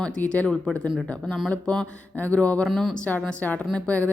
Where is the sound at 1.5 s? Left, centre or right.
Left.